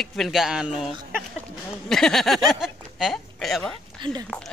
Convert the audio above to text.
Ben gak anu. Kayak apa?